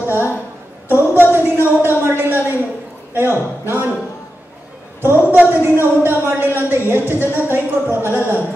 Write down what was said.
90 ದಿನ ಊಟ ಮಾಡಲಿಲ್ಲ ನೀನು. ಅಯ್ಯೋ, ನಾನು 90 ದಿನ ಊಟ ಮಾಡಲಿಲ್ಲ ಅಂತ ಎಷ್ಟು ಜನ ಕೈ ಕೊಟ್ಟರು ಅಲ್ಲಲ್ಲ.